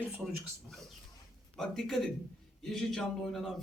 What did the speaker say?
Sonuç kısmı kalır. Bak dikkat edin. Yeşilçam'da oynanan